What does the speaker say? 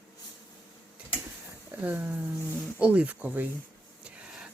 Оливковий.